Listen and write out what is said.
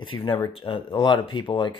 If you've never, a lot of people like